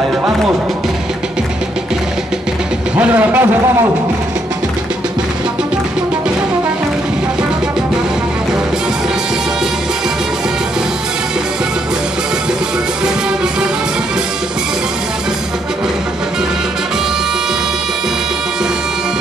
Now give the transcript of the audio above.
Aire, vamos. Fuerte el aplauso, vamos.